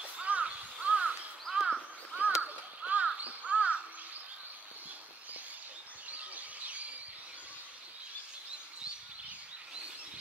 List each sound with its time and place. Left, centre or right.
0.0 s crow: right
1.5 s crow: centre
2.1 s a sound: right
3.2 s crow: right
6.0 s bird: right